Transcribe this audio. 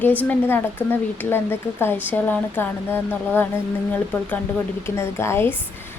Engagement നടക്കുന്ന വീട്ടിൽ എന്തൊക്കെ കാഴ്ചകളാണ് കാണുന്നത് എന്നുള്ളതാണ് നിങ്ങളിപ്പോൾ കണ്ടുകൊണ്ടിരിക്കുന്നത് ഗായ്സ്.